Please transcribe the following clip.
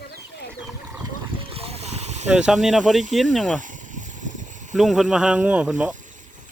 เออ ส่ำนี้นะพอได้กินยังวะ ลุงเพิ่นมาหางัวเพิ่นบ่